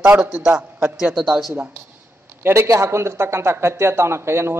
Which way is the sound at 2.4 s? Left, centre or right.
Right.